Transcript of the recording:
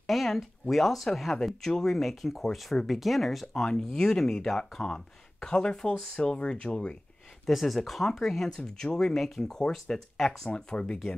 And we also have a jewelry making course for beginners on udemy.com, Colorful Silver Jewelry. This is a comprehensive jewelry making course that's excellent for beginners.